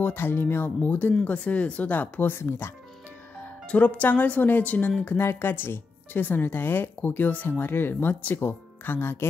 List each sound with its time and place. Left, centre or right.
0.0 s speech: left
1.2 s speech: left
2.3 s speech: left
3.6 s speech: left
5.0 s speech: left
7.4 s speech: left
8.4 s speech: left